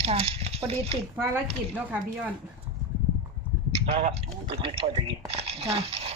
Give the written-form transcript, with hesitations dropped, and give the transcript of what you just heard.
ค่ะ พอดีติดภารกิจเนาะค่ะพี่ยอด ครับ ไม่ค่อยดี ค่ะ